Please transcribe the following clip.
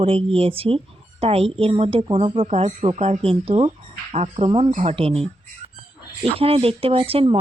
করে গিয়েছি, তাই এর মধ্যে কোনো প্রকার কিন্তু আক্রমণ ঘটেনি। এখানে দেখতে পাচ্ছেন।